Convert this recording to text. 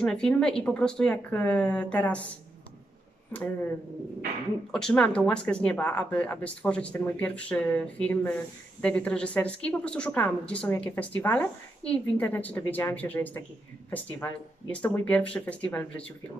Filmy i po prostu jak teraz otrzymałam tą łaskę z nieba, aby stworzyć ten mój pierwszy film, debiut reżyserski, po prostu szukałam, gdzie są jakie festiwale i w internecie dowiedziałam się, że jest taki festiwal. Jest to mój pierwszy festiwal w życiu filmowy.